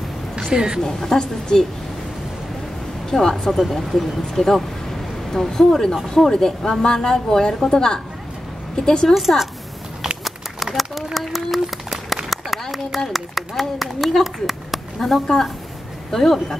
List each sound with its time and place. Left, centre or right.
0.5 s a woman's voice: right
0.8 s a woman's voice: centre
3.1 s a woman's voice: centre
10.2 s a sound: centre
11.1 s a woman's voice: centre
12.3 s a sound: centre
13.1 s a woman's voice: centre
15.0 s a woman's voice: centre